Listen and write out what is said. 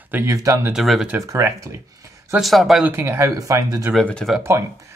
that you've done the derivative correctly. So let's start by looking at how to find the derivative at a point.